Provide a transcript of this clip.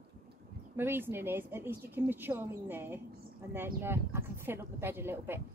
My reasoning is at least it can mature in there, and then I can fill up the bed a little bit.